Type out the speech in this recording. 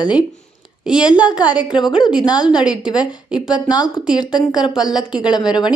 ಈ ಎಲ್ಲ ಕಾರ್ಯಕ್ರಮಗಳು ದಿನಾಲೂ ನಡೆಯುತ್ತಿವೆ. 24 ತೀರ್ಥಂಕರ ಪಲ್ಲಕ್ಕಿಗಳ ಮೆರವಣಿಗೆ.